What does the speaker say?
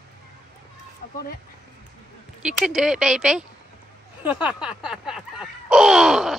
I got it. You can do it, baby. Oh!